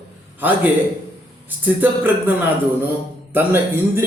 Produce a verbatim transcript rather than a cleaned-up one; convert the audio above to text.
ಹಾಗೆ ಸ್ಥಿತಪ್ರಜ್ಞನಾದವನು ತನ್ನ ಇಂದ್ರಿಯ.